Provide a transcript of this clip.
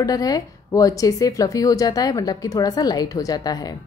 है वो अच्छे से फ्लफ़ी हो जाता है, मतलब कि थोड़ा सा लाइट हो जाता है।